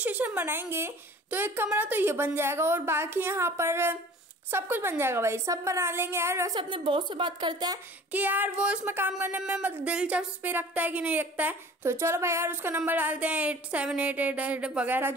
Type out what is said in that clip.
Station बनाएंगे तो एक कमरा तो ये बन जाएगा और बाकी यहाँ पर सब कुछ बन जाएगा भाई, सब बना लेंगे यार। वैसे अपने बॉस से बात करते हैं कि यार वो इसमें काम करने में मतलब दिलचस्पी रखता है कि नहीं रखता है। तो चलो भाई यार उसका नंबर डालते हैं 87888 वगैरह।